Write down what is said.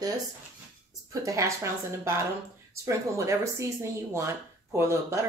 This, put the hash browns in the bottom, sprinkle whatever seasoning you want, pour a little butter.